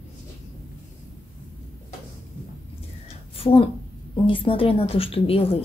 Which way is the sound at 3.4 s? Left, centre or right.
Left.